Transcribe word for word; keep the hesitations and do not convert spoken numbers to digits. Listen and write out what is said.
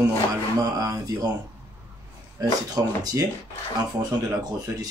Normalement à environ un citron entier en fonction de la grosseur du